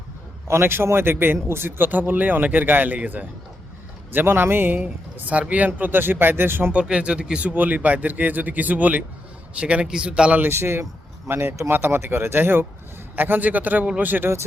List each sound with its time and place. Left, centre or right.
0.4 s a man's voice: right
4.1 s a man's voice: right
6.7 s speech: right
10.5 s a man's voice: right